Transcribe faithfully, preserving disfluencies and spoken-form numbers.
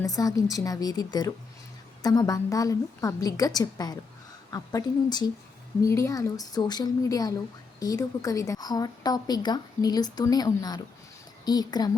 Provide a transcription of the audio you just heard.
కొనసాగించిన వీరిద్దరూ తమ బంధాలను పబ్లిక్గా చెప్పారు. అప్పటి నుంచి మీడియాలో, సోషల్ మీడియాలో ఏదో ఒక విధంగా హాట్ టాపిక్గా నిలుస్తూనే ఉన్నారు. ఈ క్రమంలో.